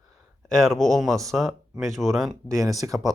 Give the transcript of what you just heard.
Eğer bu olmazsa mecburen DNS'i kapat.